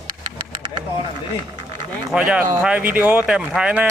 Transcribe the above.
ขออนุญาตถ่ายวิดีโอแต่ผมถ่ายหน้า